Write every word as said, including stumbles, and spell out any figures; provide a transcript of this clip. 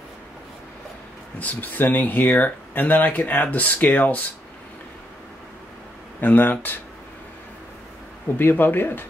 And some thinning here, and then I can add the scales, and that will be about it.